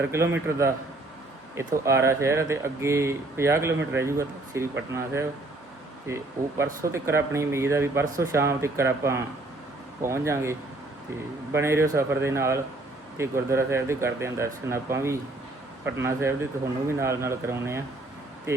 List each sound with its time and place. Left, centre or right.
0.0 s speech: centre